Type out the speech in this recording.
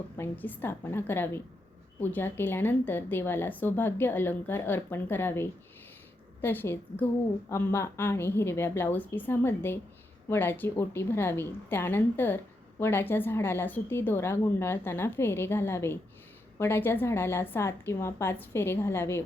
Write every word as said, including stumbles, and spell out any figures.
बाप्पांची स्थापना करावी. पूजा केल्यानंतर देवाला सौभाग्य अलंकार अर्पण करावे. तसेच गहू, आंबा आणि हिरव्या ब्लाऊज पिसामध्ये वडाची ओटी भरावी. त्यानंतर वडाच्या झाडाला सुती दोरा गुंडाळताना फेरे घालावे. वडाच्या झाडाला सात किंवा पाच फेरे घालावे.